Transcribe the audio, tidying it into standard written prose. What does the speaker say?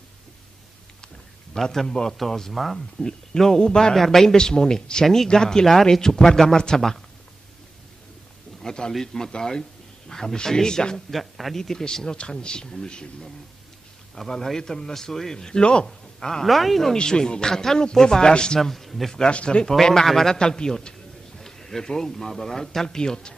באתם באותו זמן? לא, הוא בא ב-48. כשאני הגעתי לארץ הוא כבר גמר צבא. את עלית מתי? 50. אני עליתי בשנות 50. 50, אבל הייתם נשואים. לא, לא היינו נשואים, התחתנו פה בארץ. נפגשתם פה? במעברת תלפיות. איפה? מעברת? תלפיות.